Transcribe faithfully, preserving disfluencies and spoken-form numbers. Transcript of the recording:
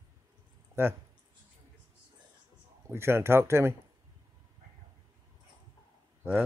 Huh? You trying to talk to me? Huh?